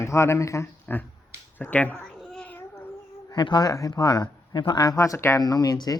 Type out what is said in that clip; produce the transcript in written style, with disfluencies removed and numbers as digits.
พ่อได้ไหมคะ อ่ะ สแกน ให้พ่อ ให้พ่อเหรอ ให้พ่อ อ่ะ พ่อสแกนน้องมีนสิ